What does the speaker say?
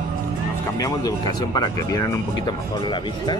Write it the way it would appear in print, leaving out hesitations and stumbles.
Nos cambiamos de ubicación para que vieran un poquito mejor la vista.